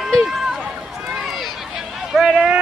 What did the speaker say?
Spread